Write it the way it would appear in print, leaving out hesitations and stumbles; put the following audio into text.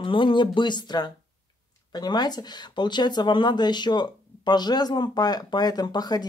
Но не быстро. Понимаете? Получается, вам надо еще по жезлам, по этим походить.